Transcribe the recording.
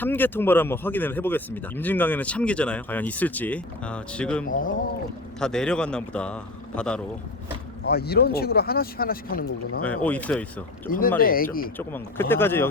참게 통발 한번 확인을 해보겠습니다. 임진강에는 참게잖아요. 과연 있을지. 아, 지금 다 내려갔나 보다, 바다로. 아, 이런 식으로 하나씩 하나씩 하는 거구나. 네, 있어요, 있어. 한 마리 있는데 애기. 조그만 거. 그때까지.